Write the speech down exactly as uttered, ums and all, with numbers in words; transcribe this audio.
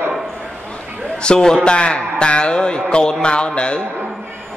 សួរតា តាអើយ កូនមកនៅ?